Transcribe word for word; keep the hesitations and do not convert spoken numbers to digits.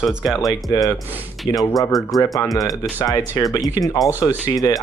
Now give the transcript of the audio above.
So it's got like the, you know, rubber grip on the, the sides here, but you can also see that.